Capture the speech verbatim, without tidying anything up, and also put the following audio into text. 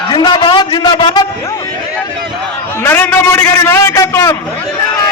జిందాబాద్, జిందాబాద్. నరేంద్ర మోడీ గారి నాయకత్వం.